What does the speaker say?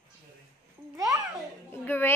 Gray. Gray.